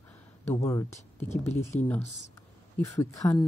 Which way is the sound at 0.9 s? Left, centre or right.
Left.